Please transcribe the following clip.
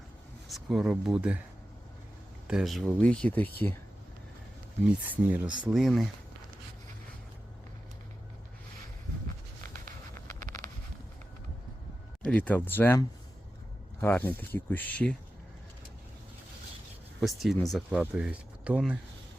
Скоро буде теж великі такі міцні рослини. Little Gem. Гарні такі кущі. Постійно закладують бутони.